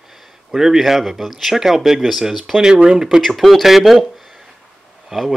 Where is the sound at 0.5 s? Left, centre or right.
Centre.